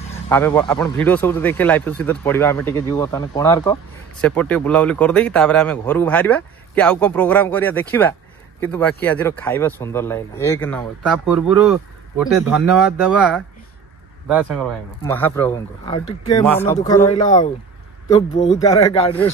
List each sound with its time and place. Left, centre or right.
0.3 s speech: centre
14.2 s a man's voice: centre